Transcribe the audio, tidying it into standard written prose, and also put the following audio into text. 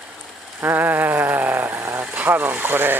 多分これ。